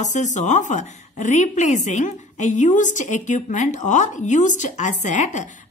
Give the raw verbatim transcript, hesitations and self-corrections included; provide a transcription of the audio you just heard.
Process of replacing a used equipment or used asset.